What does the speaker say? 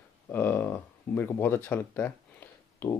मेरे को बहुत अच्छा लगता है। तो।